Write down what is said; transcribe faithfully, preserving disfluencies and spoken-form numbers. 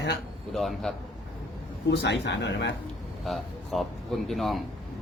ฮะ อุดรครับ พูดภาษาอีสานหน่อยได้ไหม เอ่อขอบคุณพี่น้อง